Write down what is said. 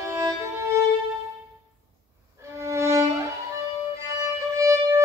(no speech)